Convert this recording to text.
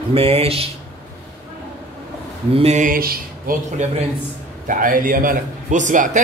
ماشي ماشي، ادخل يا برنس. تعالي يا ملك. بص بقى.